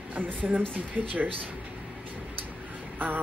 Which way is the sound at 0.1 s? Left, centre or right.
Right.